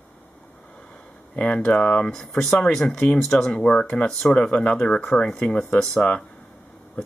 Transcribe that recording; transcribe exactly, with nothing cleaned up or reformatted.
And um, for some reason, themes doesn't work, and that's sort of another recurring thing with this uh, with.